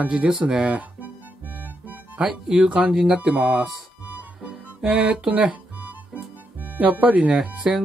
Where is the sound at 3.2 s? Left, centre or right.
Right.